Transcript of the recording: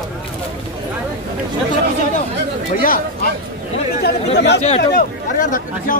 भैया पीछे हटो। अरे यार।